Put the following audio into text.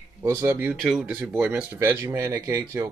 What's up, YouTube? This is your boy, Mr. Veggie Man, aka T.O.